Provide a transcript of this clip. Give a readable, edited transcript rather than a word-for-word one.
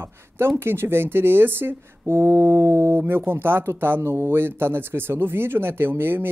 Então, quem tiver interesse, o meu contato está na descrição do vídeo, né? Tem o meu e-mail.